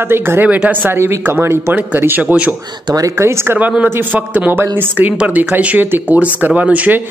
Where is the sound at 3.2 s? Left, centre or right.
Right.